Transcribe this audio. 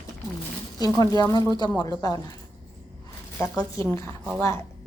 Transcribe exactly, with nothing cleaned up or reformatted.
กินคนเดียวไม่รู้จะหมดหรือเปล่านะ แต่ก็กินค่ะ เพราะว่า